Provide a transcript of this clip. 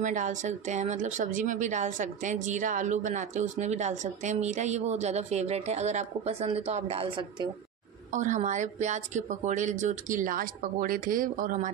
में डाल सकते हैं, मतलब सब्जी में भी डाल सकते हैं, जीरा आलू बनाते हैं उसमें भी डाल सकते हैं। मेरा ये बहुत ज़्यादा फेवरेट है, अगर आपको पसंद है तो आप डाल सकते हो। और हमारे प्याज के पकौड़े जो कि लास्ट पकौड़े थे और हमारे।